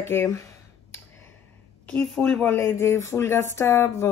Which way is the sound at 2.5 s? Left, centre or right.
Left.